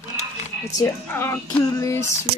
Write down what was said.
It's your Oculus.